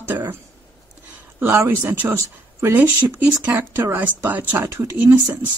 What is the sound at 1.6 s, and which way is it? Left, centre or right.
Speech, right.